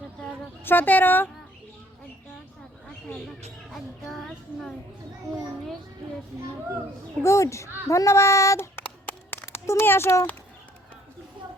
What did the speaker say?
17। 17। 8 10 7 18, 8 10 9 19 20। Good, ধন্যবাদ। তুমি আসো।